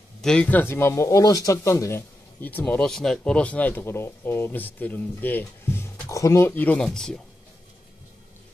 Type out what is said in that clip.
でかいです。今もうおろしちゃったんでね。いつもおろしないところを見せてるんで、この色なんですよ。